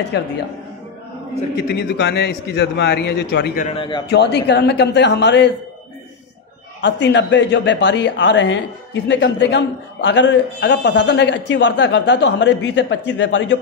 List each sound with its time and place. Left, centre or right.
0.1 s speech: left
1.8 s speech: left
3.7 s a man's voice: left
4.1 s speech: left
6.8 s speech: left